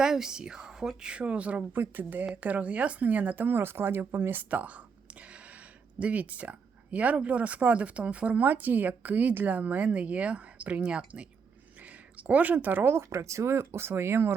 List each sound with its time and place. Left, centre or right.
0.0 s a woman's voice: centre
11.8 s a sound: right
12.9 s speech: right